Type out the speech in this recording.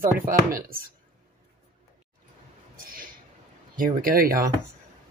35 minutes. Here we go, y'all.